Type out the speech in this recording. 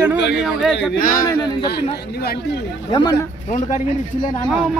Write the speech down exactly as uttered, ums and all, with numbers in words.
చెప్పినా నేను చెప్పినా ఏమన్నా రెండు కడిగిన ఇచ్చిలే.